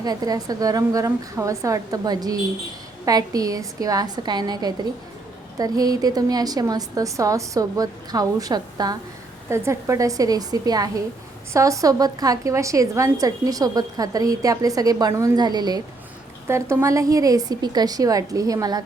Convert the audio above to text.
काहीतरी असं गरम गरम खावंसं वाटतं, भजी, पॅटीस किंवा असं काही नाही काहीतरी. तर हे इथे तुम्ही असे मस्त सॉससोबत खाऊ शकता. तर झटपट अशी रेसिपी आहे. सॉससोबत खा किंवा शेजवान चटणीसोबत खा. तर इथे आपले सगळे बनवून झालेले आहेत. तर तुम्हाला ही रेसिपी कशी वाटली हे मला